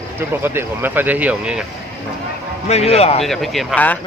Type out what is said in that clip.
คือปกติผมไม่ค่อยได้เที่ยวอย่างเงี้ยไง ไม่เชื่อ มีแต่พี่เกมพา ฮะ